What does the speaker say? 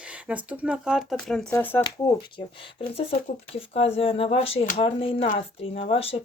Наступна карта — Принцеса Кубків. Принцеса Кубків вказує на ваш гарний настрій, на ваше